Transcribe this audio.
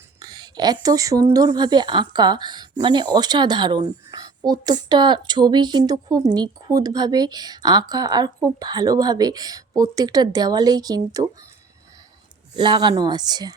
এত সুন্দরভাবে আঁকা, মানে অসাধারণ। প্রত্যেকটা ছবি কিন্তু খুব নিখুঁতভাবে আঁকা আর খুব ভালোভাবে প্রত্যেকটা দেওয়ালেই কিন্তু লাগানো আছে।